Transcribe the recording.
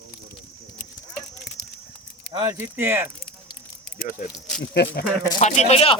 હાલ 70. ફાટી પડ્યો.